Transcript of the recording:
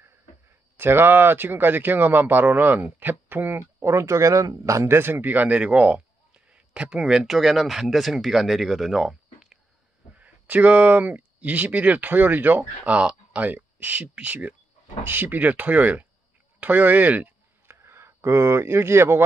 제가 지금까지 경험한 바로는 태풍 오른쪽에는 난대성 비가 내리고 태풍 왼쪽에는 한대성 비가 내리거든요. 지금 21일 토요일이죠. 아니, 11일 토요일. 토요일 그 일기예보가.